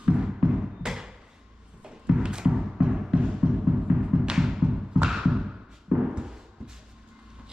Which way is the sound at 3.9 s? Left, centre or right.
Right.